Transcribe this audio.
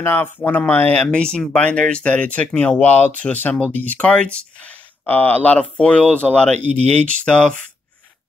Off one of my amazing binders that it took me a while to assemble these cards. A lot of foils, a lot of EDH stuff.